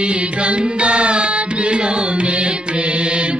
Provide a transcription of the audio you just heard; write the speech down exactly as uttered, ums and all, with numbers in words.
गंगा दिलों में प्रेम।